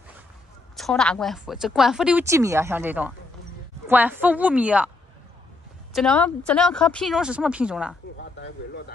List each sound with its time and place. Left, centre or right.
0.7 s speech: centre
5.9 s speech: centre
8.2 s speech: left